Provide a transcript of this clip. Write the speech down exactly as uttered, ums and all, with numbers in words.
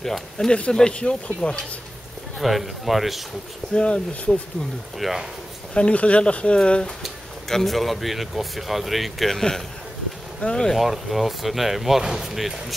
Ja. En heeft het een beetje opgebracht? Weinig, maar is goed. Ja, dat is wel voldoende. Ja. Ga nu gezellig... Uh... Ik kan wel naar binnen koffie gaan drinken en, uh, en oh, ja. Morgen of... Nee, morgen hoeft niet.